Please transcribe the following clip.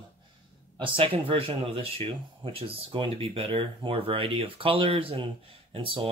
A second version of this shoe, which is going to be better, more variety of colors and so